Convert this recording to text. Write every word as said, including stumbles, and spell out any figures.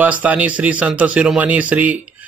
स्थानी श्री संत शिरोमणी श्री.